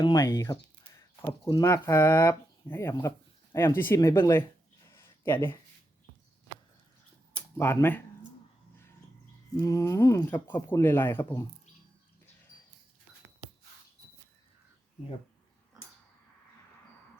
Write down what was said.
งใหม่ครับ ขอบคุณมากครับไอแอมครับไอแอมที่ชิมให้เบิ้งเลย แกะดิ หวานไหม อืมครับขอบคุณหลายๆครับผม นี่ครับ